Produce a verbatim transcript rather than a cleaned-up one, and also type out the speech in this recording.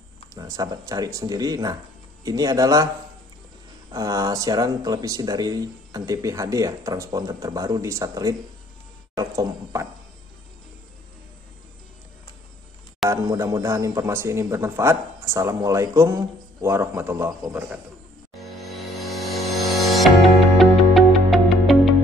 Nah, sahabat cari sendiri. Nah, ini adalah uh, siaran televisi dari Antv H D ya, transponder terbaru di satelit Telkom empat. Dan mudah-mudahan informasi ini bermanfaat. Assalamualaikum warahmatullahi wabarakatuh.